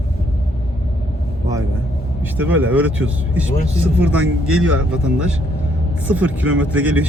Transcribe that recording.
Vay be. İşte böyle öğretiyoruz. Hiç Öğretiyoruz. Sıfırdan geliyor vatandaş. 0 kilometre geliyor.